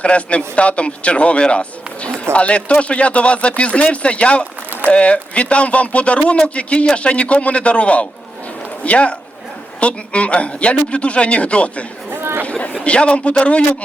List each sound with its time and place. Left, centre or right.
0.0 s a man's voice: left
12.1 s chatter: right
12.5 s a man's voice: left